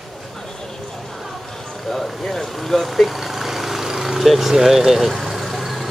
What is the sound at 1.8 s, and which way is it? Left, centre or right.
Speech, centre.